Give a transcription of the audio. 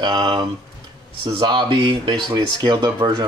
Sazabi, basically a scaled up version